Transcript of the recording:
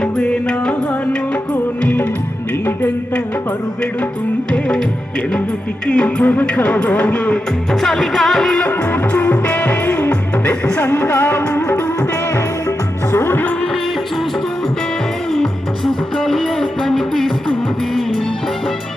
నువ్వేనా అనుకోని నీడెంత పరుగెడుతుంటే ఎన్నటికీ దొరకవాయే. చలిగాలిలో కూర్చుంటే వెచ్చంగా ఉంటుందే, సూర్యుణ్ణి చూస్తుంటే చుక్కల్లే కనిపిస్తుంది.